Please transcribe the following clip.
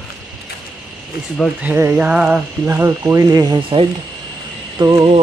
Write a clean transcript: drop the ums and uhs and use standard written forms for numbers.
इस वक्त है यहाँ फ़िलहाल कोई नहीं है शायद। तो।